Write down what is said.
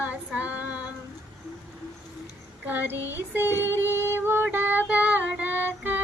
ಕರಿ ಸೀರಿ ಉಡಬ್ಯಾಡ.